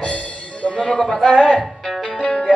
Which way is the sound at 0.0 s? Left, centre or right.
Left.